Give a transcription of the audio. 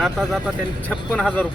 जाता जाता त्यांनी 56,000.